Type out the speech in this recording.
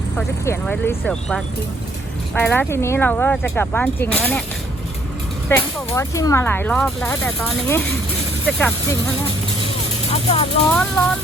เขาจะเขียนไว้ reserve parking ไปแล้วทีนี้เราก็จะกลับบ้านจริงแล้วเนี่ย Thanks for watching มาหลายรอบแล้ว แต่ตอนนี้ จะกลับจริงแล้วเนี่ย อากาศร้อนร้อน